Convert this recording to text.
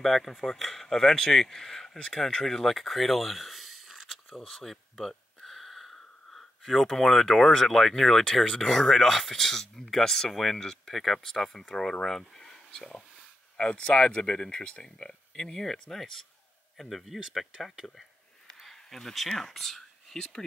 Back and forth. Eventually, I just kind of treated it like a cradle and fell asleep. But if you open one of the doors, it like nearly tears the door right off. It's just gusts of wind just pick up stuff and throw it around. So outside's a bit interesting, but in here it's nice. And the view's spectacular. And the Champs, he's pretty